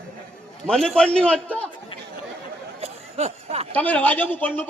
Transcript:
મને પણ નહીં હોત તો તમે રવા દો, હું પન્નું.